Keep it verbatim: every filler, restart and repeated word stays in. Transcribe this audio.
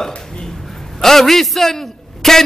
A recent